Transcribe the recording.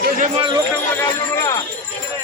লোকটা।